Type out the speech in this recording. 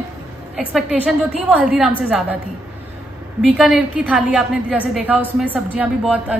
Expectation जो थी वो हल्दीराम से ज़्यादा थी। बीकानेर की थाली आपने जैसे देखा, उसमें सब्जियां भी बहुत